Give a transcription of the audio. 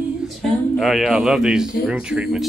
Oh yeah, I love these room treatments.